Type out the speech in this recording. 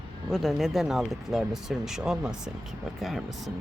Bu da neden aldıklarını sürmüş olmasın ki? Bakar mısın?